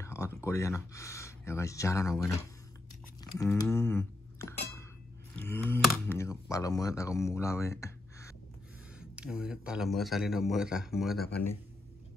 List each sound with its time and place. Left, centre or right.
0.0 s speech: centre
9.1 s speech: centre